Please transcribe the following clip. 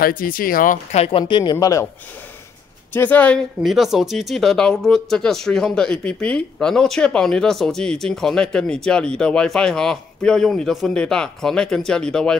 台机器哈，开关电源罢了。接下来，你的手机记得 download 这个 SriHome 的 APP，然后确保你的手机已经 connect 跟你家里的 WiFi 哈，不要用你的 phone data，connect 跟家里的 WiFi。